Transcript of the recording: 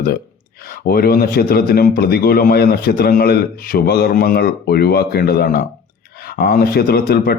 ഓരോ നക്ഷത്രത്തിനും പ്രതികൂലമായ നക്ഷത്രങ്ങളിൽ ശുഭകർമ്മങ്ങൾ ഒഴിവാക്കേണ്ടതാണ്. ആ നക്ഷത്രത്തിൽപ്പെട്ട